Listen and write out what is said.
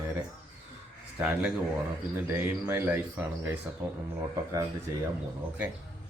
നേരെ സ്റ്റാൻഡിലേക്ക് പോകണം. പിന്നെ day in my ലൈഫാണ് ഗൈസ്. അപ്പോൾ നമ്മൾ ഓട്ടോക്കാരുടെ ചെയ്യാൻ പോകുന്നത്. ഓക്കെ.